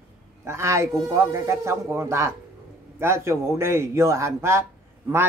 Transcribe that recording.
Ai cũng có cái cách sống của người ta. Đó, sư phụ đi vừa hành pháp. Mai.